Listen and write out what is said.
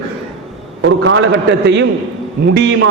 ஒரு காலகட்டத்தையும் முடியுமா.